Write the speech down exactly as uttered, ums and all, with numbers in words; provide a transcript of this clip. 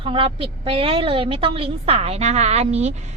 ของเราปิดไปได้เลยไม่ต้องลิงก์สายนะคะ อันนี้